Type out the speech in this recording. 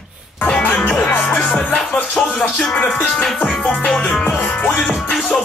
Yo, this is the life man's chosen. I should been a fish man 44 golden. All of these boots are.